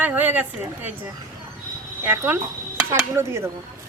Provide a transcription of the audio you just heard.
হয়ে গেছে, এই যে এখন শাকগুলো দিয়ে দেবো।